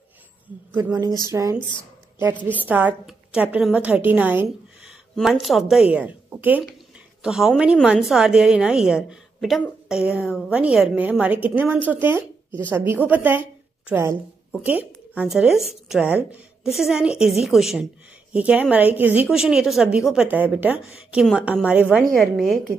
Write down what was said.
Good morning students. Let's we start chapter number 39, months of the year. Okay, तो how many months are there in a year? बेटा 1 year में हमारे कितने months होते हैं ये तो सभी को पता है, 12। Okay, answer is 12। This is an easy question. ये क्या है हमारा एक इजी क्वेश्चन, ये तो सभी को पता है बेटा कि हमारे 1 ईयर में।